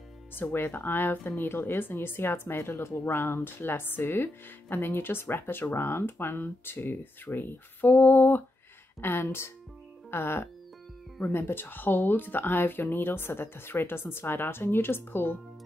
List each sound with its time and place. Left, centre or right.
0.3 s speech: left